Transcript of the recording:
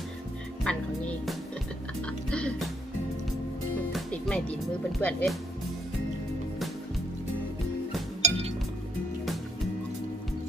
ปั้นข้าวใหญ่ ติดไม้ติดมือเพื่อนๆ เอ้ย